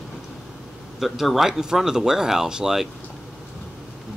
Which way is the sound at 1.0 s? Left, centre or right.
Centre.